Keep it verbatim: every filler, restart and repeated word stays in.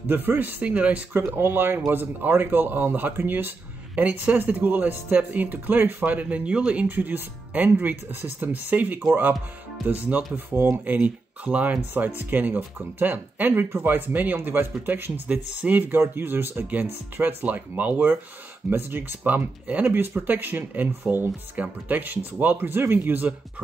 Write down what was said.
The first thing that I scraped online was an article on the Hacker News, and it says that Google has stepped in to clarify that the newly introduced Android System Safety Core app does not perform any client-side scanning of content. Android provides many on-device protections that safeguard users against threats like malware, messaging spam, and abuse protection, and phone scam protections, while preserving user